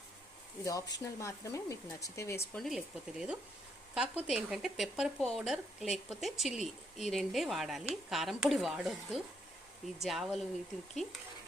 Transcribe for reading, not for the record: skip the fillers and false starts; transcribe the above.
ఇది ఆప్షనల్ మాత్రమే, మీకు నచ్చితే వేసుకోండి, లేకపోతే లేదు. కాకపోతే ఏంటంటే పెప్పర్ పౌడర్ లేకపోతే చిల్లీ, ఈ రెండే వాడాలి, కారం పొడి వాడొద్దు ఈ జావలు వీటికి.